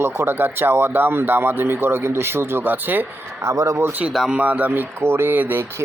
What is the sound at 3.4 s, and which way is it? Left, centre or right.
Speech, right.